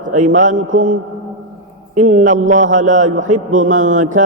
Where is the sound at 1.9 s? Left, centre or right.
Right.